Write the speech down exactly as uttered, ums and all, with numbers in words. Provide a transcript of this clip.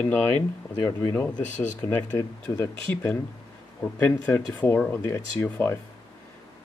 Nine on the Arduino. This is connected to the key pin or pin thirty-four on the H C U five.